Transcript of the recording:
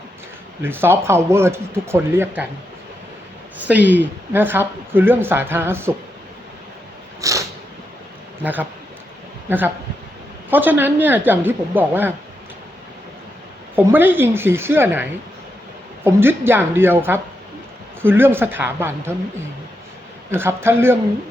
หรือซอฟต์พาวเวอร์ที่ทุกคนเรียกกัน 4นะครับคือเรื่องสาธารณสุข นะครับ เพราะฉะนั้นเนี่ยอย่างที่ผมบอกว่า ผมไม่ได้อิงสีเสื้อไหน ผมยึดอย่างเดียวครับ คือเรื่องสถาบันเท่านั้นเอง นะครับถ้าเรื่อง